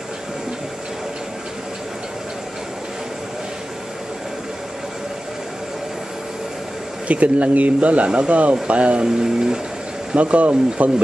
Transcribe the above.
Cái kinh Lăng Nghiêm đó là nó có phân.